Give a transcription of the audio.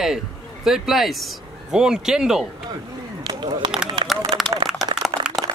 Third place, Vaughan Kendall.